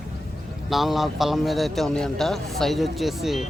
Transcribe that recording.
నాలుగు నాలుగు పళ్ళ మీద అయితే ఉన్నాయంట. సైజు వచ్చేసి.